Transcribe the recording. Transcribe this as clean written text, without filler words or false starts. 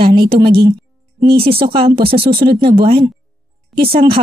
Na itong maging Mrs. Ocampo sa susunod na buwan. Isang